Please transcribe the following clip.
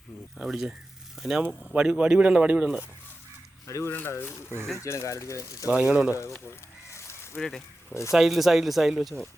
ആ പിടിച്ചേ. അതിനാ വടി വടി വിടണ്ട, വടി വിടണ്ട. അടി വിടണ്ട, അത് പിടിച്ചാലും കാലടിച്ചാലും. ആ, ഇങ്ങോട്ട് കൊണ്ടോ. വിടട്ടെ. സൈഡിൽ സൈഡിൽ സൈഡിൽ വെച്ചാൽ മതി.